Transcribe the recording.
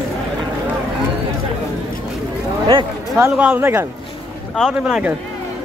एक साल को आओ नहीं खाए, आओ तो बना के।